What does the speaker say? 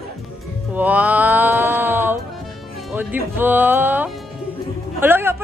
Wow! O, di ba? Hala,